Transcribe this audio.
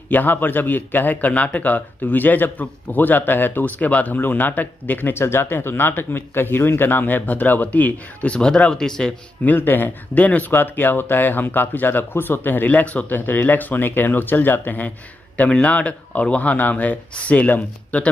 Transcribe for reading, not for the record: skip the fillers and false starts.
यहाँ पर जब ये क्या है कर्नाटका, तो विजय जब हो जाता है तो उसके बाद हम लोग नाटक देखने चल जाते हैं। तो नाटक में का हीरोइन का नाम है भद्रावती, तो इस भद्रावती से मिलते हैं। Then उसके बाद क्या होता है, हम काफ़ी ज़्यादा खुश होते हैं, रिलैक्स होते हैं। तो रिलैक्स होने के लिए हम लोग चल जाते हैं तमिलनाडु और वहाँ नाम है सेलम। तो।